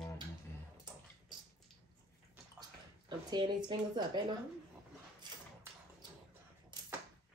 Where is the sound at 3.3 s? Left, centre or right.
Centre.